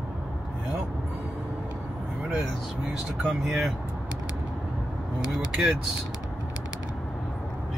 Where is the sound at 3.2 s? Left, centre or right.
Centre.